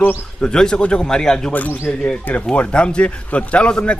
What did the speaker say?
તો જોઈ શકો છો કે મારી આજુબાજુ છે જે અત્યારે ભુવડ ધામ છે. તો ચાલો તમને.